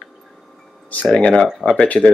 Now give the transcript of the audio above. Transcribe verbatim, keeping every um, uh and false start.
Setting it up. I bet you there's